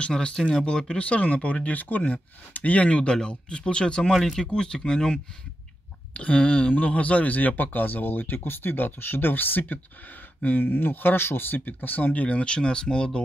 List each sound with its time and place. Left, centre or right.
0.0 s speech: centre
4.1 s speech: centre
4.4 s speech: centre; by 12.1 s left
12.1 s speech: left